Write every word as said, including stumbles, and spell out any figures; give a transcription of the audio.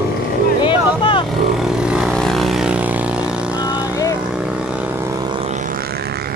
Ito pa.